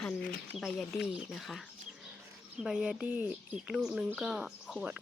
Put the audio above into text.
พันธุ์บายาดี้นะคะ บายาดี้อีกลูกนึงก็ขวด